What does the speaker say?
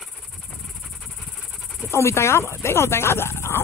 They gonna think I.